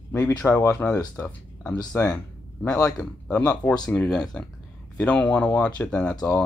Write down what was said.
Maybe try watching my other stuff. I'm just saying. You might like them, but I'm not forcing you to do anything. If you don't want to watch it, then that's all.